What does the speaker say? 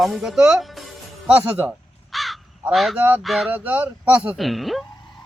আমি কত? 5000, 2500, 1500, 5000।